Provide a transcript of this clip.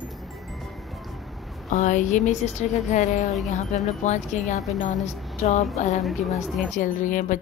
और ये मेरी सिस्टर का घर है और यहाँ पे हम लोग पहुँच गए। यहाँ पे नॉन स्टॉप आराम की मस्तियाँ चल रही हैं।